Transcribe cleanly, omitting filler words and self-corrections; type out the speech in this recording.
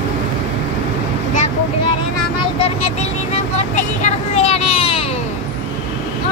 ഇതാ കൂട്ടുകാരെ, നമ്മൾ തുരങ്കത്തിൽ നിന്ന് പുറത്തേക്ക് കടക്കുകയാണ്.